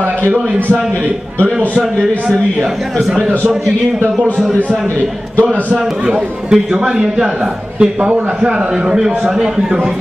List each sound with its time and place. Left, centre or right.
3.1 s a man's voice: centre
5.4 s a man's voice: right
6.0 s a man's voice: centre